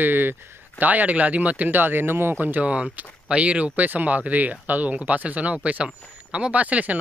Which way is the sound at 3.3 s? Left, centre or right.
Right.